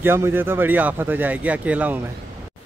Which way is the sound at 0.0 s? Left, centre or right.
Centre.